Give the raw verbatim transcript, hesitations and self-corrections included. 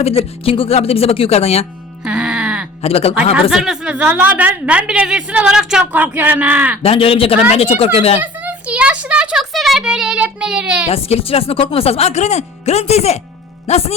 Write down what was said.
Edilir. King Kong abi de bize bakıyor yukarıdan ya. Ha. Hadi bakalım. Aha burası. Hadi hazır mısınız? Vallahi ben ben bile Wilson olarak çok korkuyorum ha. Ben de örümcek adam, ben de çok korkuyorum ya. Biliyorsunuz ki yaşlılar çok sever böyle el öpmeleri. Ya Scary Teacher aslında korkmaması lazım. Aa, Granny, Granny teyze. Nasılsın?